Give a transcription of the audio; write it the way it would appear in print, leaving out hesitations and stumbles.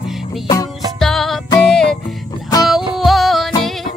And you stop it, and I want it.